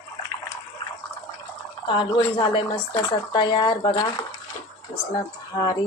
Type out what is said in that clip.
कालवण झालंय मस्त असं तयार. बघा कसला भारी.